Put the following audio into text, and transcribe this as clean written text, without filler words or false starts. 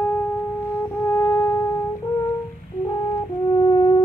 (no speech)